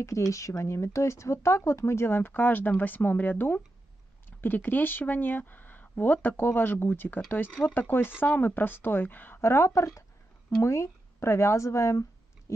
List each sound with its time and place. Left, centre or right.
0.0 s speech: left
9.4 s a woman's voice: left